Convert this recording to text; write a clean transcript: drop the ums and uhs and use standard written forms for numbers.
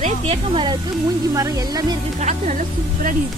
நிறைய தேக்க மரம் இருக்கு, மூங்கி மரம் எல்லாமே இருக்கு. காத்து நல்லா சூப்பரா அடிக்குது.